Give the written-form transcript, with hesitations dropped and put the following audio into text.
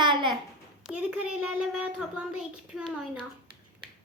İlerle. 7 kare ilerle veya toplamda 2 piyon oyna.